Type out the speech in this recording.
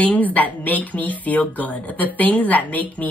Things that make me feel good, the things that make me